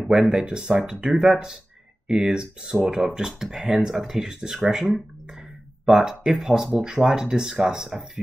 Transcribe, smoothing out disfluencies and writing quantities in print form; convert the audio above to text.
When they decide to do that is sort of just depends on the teacher's discretion. But if possible, try to discuss a few.